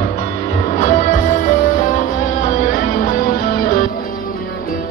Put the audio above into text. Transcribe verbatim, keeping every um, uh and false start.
(no speech)